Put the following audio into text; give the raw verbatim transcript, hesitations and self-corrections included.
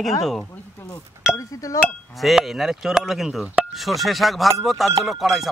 কিন্তু পরিচিত লোক, পরিচিত লোক সে এনারে চোর হলো কিন্তু। সর্ষে শাক ভাজবো, তার জন্য কড়াই।